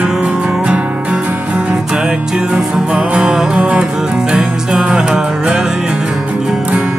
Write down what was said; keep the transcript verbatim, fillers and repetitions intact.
Protect you from all the things that are really in you.